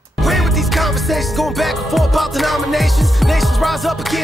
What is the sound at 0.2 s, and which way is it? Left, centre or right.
Music, centre.